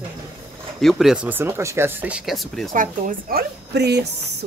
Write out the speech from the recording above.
E o preço? Você nunca esquece, você esquece o preço. 14. Olha o preço.